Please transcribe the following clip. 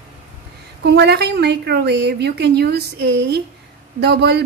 Kung wala kayong microwave, you can use a double